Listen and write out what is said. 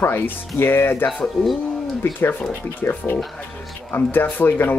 Price. Yeah, definitely. Ooh, be careful, be careful. I'm definitely going to